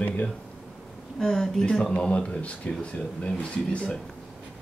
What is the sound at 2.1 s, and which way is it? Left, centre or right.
Speech, left.